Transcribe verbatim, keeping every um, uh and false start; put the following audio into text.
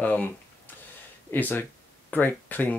Um, is a great clean.